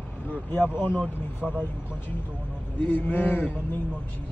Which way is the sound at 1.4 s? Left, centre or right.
Centre.